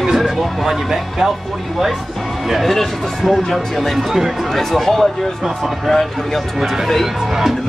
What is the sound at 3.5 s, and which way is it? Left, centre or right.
Speech, centre.